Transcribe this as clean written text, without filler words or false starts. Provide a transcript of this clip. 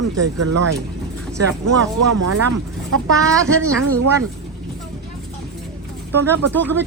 ใจเกินร้อยแสบนัวครัวหมอลำป้าป้าเทศอหย่างนี่วัน ต้มยำปลาทูก็ไม่